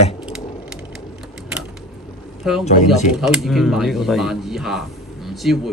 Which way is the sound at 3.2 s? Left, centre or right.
Centre.